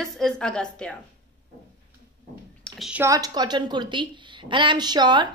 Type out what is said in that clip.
This is Agastya. Short cotton kurti, and I'm sure